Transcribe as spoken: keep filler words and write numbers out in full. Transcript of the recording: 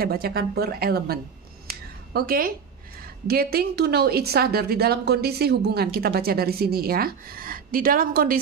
Bacakan per elemen. Oke? Getting to know each other di dalam kondisi hubungan, kita baca dari sini ya. Di dalam kondisi